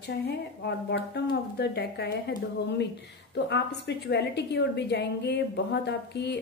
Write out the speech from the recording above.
अच्छा है। और bottom of the deck आया है the hermit. तो आप स्पिरिचुअलिटी की ओर भी जाएंगे, बहुत आपकी।